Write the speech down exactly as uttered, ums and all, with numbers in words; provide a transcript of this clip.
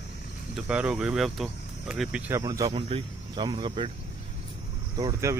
दोपहर हो गई भाई अब तो। अरे पीछे अपने जामुन रही, जामुन का पेड़ तोड़ते अभी।